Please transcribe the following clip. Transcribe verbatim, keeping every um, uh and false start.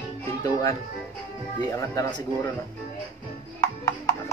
Pintuan. Di angat na lang siguro, no?